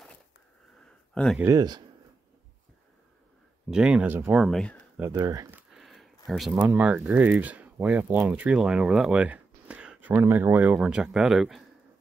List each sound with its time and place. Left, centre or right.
1.1 s speech: centre
1.4 s speech: centre
3.7 s speech: centre
5.1 s a sound: centre
6.5 s speech: centre